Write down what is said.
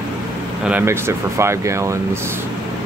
And I mixed it for 5 gallons.